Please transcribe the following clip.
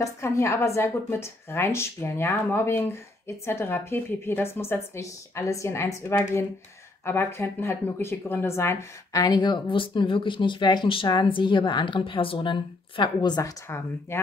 Das kann hier aber sehr gut mit reinspielen, ja, Mobbing etc. PPP, das muss jetzt nicht alles hier in eins übergehen, aber könnten halt mögliche Gründe sein. Einige wussten wirklich nicht, welchen Schaden sie hier bei anderen Personen verursacht haben, ja.